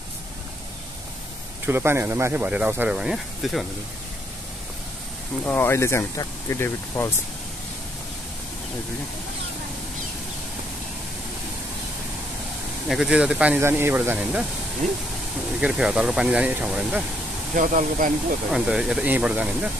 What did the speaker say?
ठुलो पानी भन्दा माथि भरेर आउँछ अरे भने त्यसो भन्दा। अहिले चाहिँ हामी ट्याक्कै डेभिड फल्स आइपुग्यौँ। यहाँको जे जति पानी जाने यहीँबाट जाने होइन त? के अरे फेवातालको पानी जाने यही ठाउँबाट होइन त? फेवातालको पानी को त? अन्त यता यहीँबाट जाने होइन त?